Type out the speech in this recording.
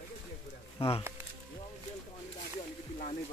अँ।